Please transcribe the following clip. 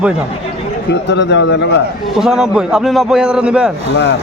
দাম। 76-এ দেওয়া যায় না বা? 95। আপনি 90,000 নেবেন? না।